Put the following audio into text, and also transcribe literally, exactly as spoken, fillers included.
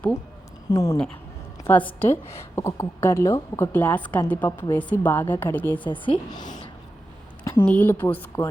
నూనె. ఫస్ట్ ఒక కుక్కర్లో ఒక గ్లాస్ కందిపప్పు వేసి బాగా కడిగేసేసి నీళ్ళు పోసుకొని.